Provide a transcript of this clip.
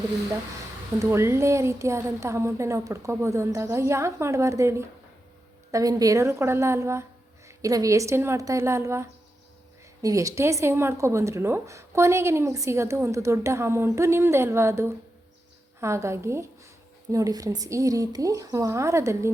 ಒಂದು ಒಳ್ಳೆಯ ರೀತಿಯಾದಂಥ ಅಮೌಂಟನ್ನ ನಾವು ಪಡ್ಕೋಬೋದು ಅಂದಾಗ ಯಾಕೆ ಮಾಡಬಾರ್ದು ಹೇಳಿ? ನಾವೇನು ಬೇರೆಯವರು ಕೊಡಲ್ಲ ಅಲ್ವಾ? ಇಲ್ಲ ವೇಸ್ಟ್ ಏನು ಮಾಡ್ತಾಯಿಲ್ಲ ಅಲ್ವಾ? ನೀವು ಎಷ್ಟೇ ಸೇವ್ ಮಾಡ್ಕೊಬಂದ್ರೂ ಕೊನೆಗೆ ನಿಮಗೆ ಸಿಗೋದು ಒಂದು ದೊಡ್ಡ ಅಮೌಂಟು ನಿಮ್ಮದೇ ಅಲ್ವಾ ಅದು? ಹಾಗಾಗಿ ನೋಡಿ ಫ್ರೆಂಡ್ಸ್, ಈ ರೀತಿ ವಾರದಲ್ಲಿ.